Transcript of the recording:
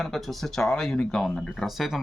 కనుక చూస్తే చాలా యూనిక్ గా ఉందండి డ్రెస్ అయితే.